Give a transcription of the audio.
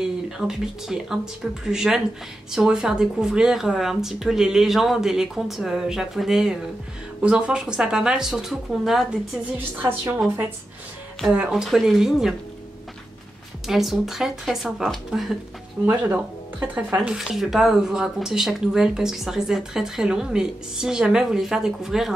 Un public qui est un petit peu plus jeune, si on veut faire découvrir un petit peu les légendes et les contes japonais aux enfants, je trouve ça pas mal, surtout qu'on a des petites illustrations en fait entre les lignes. Elles sont très très sympas. Moi j'adore, très très fan. Je vais pas vous raconter chaque nouvelle parce que ça risque d'être très très long, mais si jamais vous voulez faire découvrir